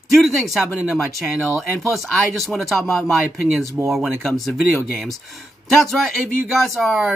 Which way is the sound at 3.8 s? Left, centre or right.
Centre.